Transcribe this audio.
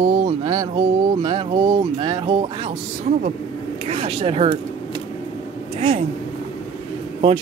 Hole and that hole and that hole and that hole. Ow, son of a gosh, that hurt. Dang. Bunch.